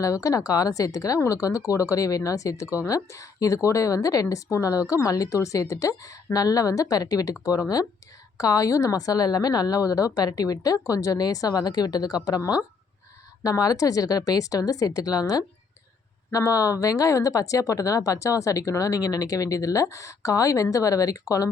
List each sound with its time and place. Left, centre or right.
0.0 s speech: left
8.4 s speech: left
13.4 s speech: left